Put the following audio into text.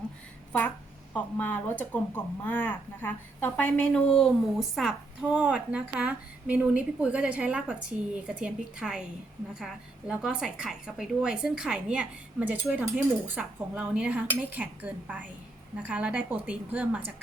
ฟักออกมารสจะกลมกล่อมมากนะคะ ต่อไปเมนูหมูสับทอดนะคะ เมนูนี้พี่ปุ้ยก็จะใช้รากผักชีกระเทียมพริกไทยนะคะ แล้วก็ใส่ไข่เข้าไปด้วย ซึ่งไข่เนี่ยมันจะช่วยทำให้หมูสับของเราเนี่ยนะคะไม่แข็งเกินไปนะคะ แล้วได้โปรตีนเพิ่มมาจาก